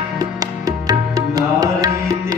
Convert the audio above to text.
ناری۔